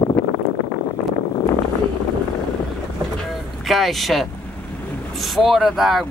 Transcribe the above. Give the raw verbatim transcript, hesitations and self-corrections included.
Caixa fora da água.